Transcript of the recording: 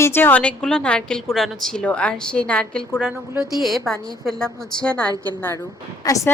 এই যে অনেকগুলো নারকেল কুড়ানো ছিল, আর সেই নারকেল কুড়ানোগুলো দিয়ে বানিয়ে ফেললাম হচ্ছে নারকেল নাড়ু।